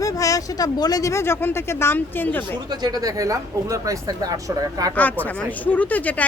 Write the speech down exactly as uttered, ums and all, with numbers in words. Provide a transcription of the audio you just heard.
ভাইয়া সেটা বলে দিবে যখন থেকে দাম চেঞ্জ হবে। শুরুতে যেটা দেখাইলাম ওগুলোর প্রাইস থাকবে আটশো টাকা, কাট। আচ্ছা, মানে শুরুতে যেটা।